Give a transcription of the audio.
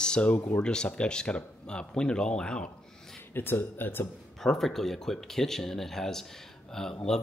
So gorgeous. I've just got to point it all out. It's a perfectly equipped kitchen. It has